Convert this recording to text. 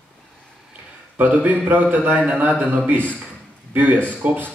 Pa dobim prav tedaj nenaden obisk. Bil je skopski.